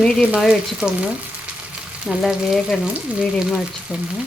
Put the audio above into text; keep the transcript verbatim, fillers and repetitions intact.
மீடியமாகவே வச்சுக்கோங்க, நல்லா வேகணும். மீடியமாக வச்சுக்கோங்க.